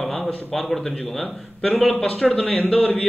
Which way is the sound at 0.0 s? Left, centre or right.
Centre.